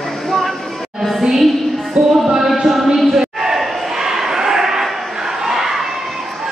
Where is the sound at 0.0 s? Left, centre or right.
Centre.